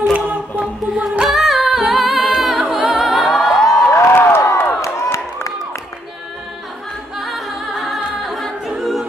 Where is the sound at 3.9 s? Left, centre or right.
Left.